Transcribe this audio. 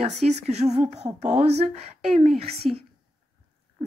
Exercice que je vous propose et merci.